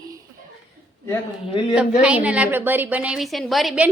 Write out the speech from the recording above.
1 તો million. Final આપણે બરી બનાવી છે ને બરી બેન.